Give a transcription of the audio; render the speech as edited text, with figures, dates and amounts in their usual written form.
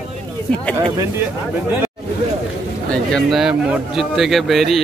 এখানে মসজিদ থেকে বেরিয়ে।